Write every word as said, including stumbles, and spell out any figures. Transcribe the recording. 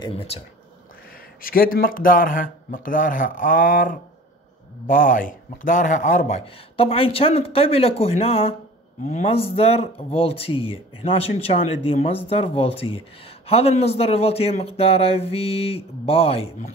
Emitter. إيش قد مقدارها؟ مقدارها R pi، مقدارها R pi. طبعا كانت قبل اكو هنا مصدر فولتيه، هنا شنو كان عندي؟ مصدر فولتيه. هذا المصدر الفولتيه مقداره V pi.